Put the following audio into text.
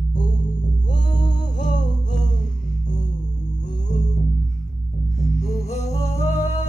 Oh, oh, oh, oh, oh, oh, oh.